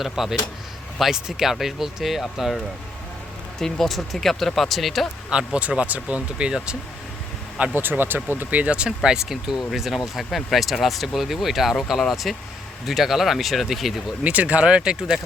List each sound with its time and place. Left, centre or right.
0.0 s speech: centre
3.6 s speech: centre
5.5 s speech: right
7.7 s speech: right
8.4 s speech: right
9.0 s speech: centre
14.3 s speech: right